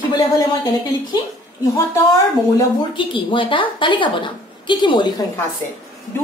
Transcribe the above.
লিখিবলৈ হলে মই কেনেকে লিখিম? ইহঁতৰ মৌলবোৰ কি কি, মই এটা তালিকা বনাম। কি কি মৌলিক সংখ্যা আছে?